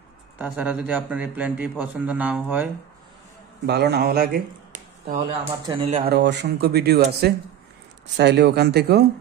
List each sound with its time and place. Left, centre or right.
0.4 s a man's voice: centre
3.6 s speech: right
5.7 s speech: right
6.0 s speech: right